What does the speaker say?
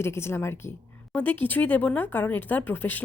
রেখেছিলাম আর কি। মধ্যে কিছুই দেবো না, কারণ এটা তো আর প্রফেশনাল।